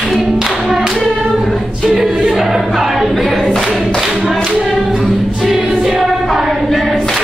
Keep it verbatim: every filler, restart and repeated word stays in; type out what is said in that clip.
Skip to my loo, choose your partner. Skip to my loo, choose your partner.